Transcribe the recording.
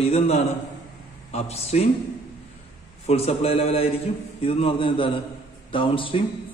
ഇതെന്താണ്? Upstream full supply ലെവലായിരിക്കും. ഇതെന്ന് പറഞ്ഞാൽ എന്താണ്? Down stream.